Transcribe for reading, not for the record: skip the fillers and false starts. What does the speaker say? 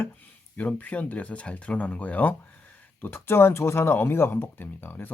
이런 표현들에서 잘 드러나는 거예요. 또 특정한 조사나 어미가 반복됩니다. 그래서